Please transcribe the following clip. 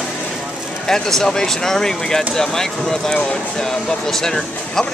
At the Salvation Army, we got Mike from North Iowa Buffalo Center. How many